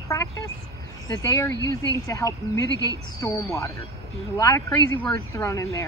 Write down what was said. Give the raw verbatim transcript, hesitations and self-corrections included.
Practice that they are using to help mitigate stormwater. There's a lot of crazy words thrown in there.